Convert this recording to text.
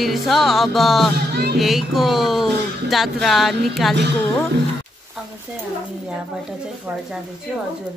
छ। अब यहीको जात्रा निकालेको हो। अब चाहिँ हामी यहाँबाट चाहिँ घर जाँदैछु। हजुर।